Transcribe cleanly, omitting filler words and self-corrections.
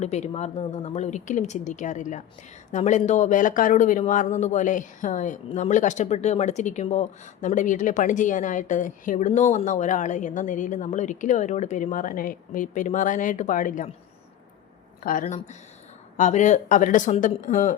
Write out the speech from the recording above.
പെരുമാറുന്നതെന്ന് നമ്മൾ ഒരിക്കലും ചിന്തിക്കാറില്ല. നമ്മളെന്തോ വേലക്കാരോട് പെരുമാറുന്നത് പോലെ നമ്മൾ കഷ്ടപ്പെട്ട് മടുത്തിരിക്കുമ്പോൾ നമ്മുടെ വീട്ടിലെ പണി ചെയ്യാനായിട്ട് എവിടുന്നോ വന്ന ഒരാൾ എന്ന നിലയിൽ നമ്മളൊരിക്കലും അവരോട് പെരുമാറാനായിട്ട് പാടില്ല. കാരണം അവർ അവരുടെ സ്വന്തം.